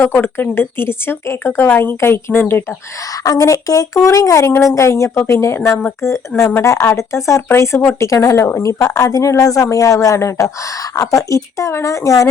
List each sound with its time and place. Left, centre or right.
0.0 s a woman's voice: left
3.2 s a woman's voice: left